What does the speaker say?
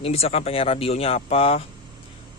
Ini misalkan pengen radionya apa.